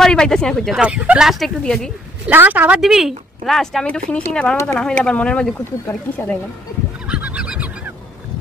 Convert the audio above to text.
পাইতেছি না খুঁজে, যাও লাস্ট একটু দিয়ে দিই। লাস্ট আবার দিবি? লাস্ট আমি একটু ফিনিশিংটা ভালো মতো না হইলে আবার মনের মধ্যে খুঁতখুত করে কি সাজাইলাম।